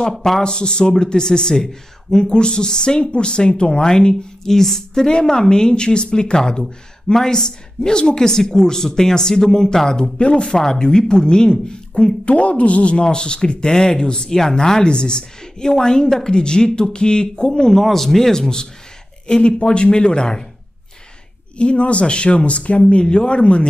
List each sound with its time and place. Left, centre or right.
0.1 s speech: centre
0.4 s speech: left
2.2 s speech: left
10.1 s speech: left
10.6 s speech: left
11.9 s speech: left
14.6 s speech: centre
14.9 s speech: left
17.7 s speech: centre
19.2 s speech: left
21.5 s speech: left
23.0 s speech: left